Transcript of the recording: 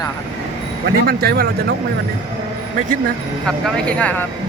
ครับ วันนี้มั่นใจว่าเราจะน็อกไหมวันนี้ ไม่คิดนะ ครับก็ไม่คิดง่ายครับ